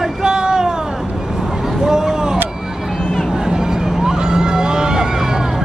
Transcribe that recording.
My God!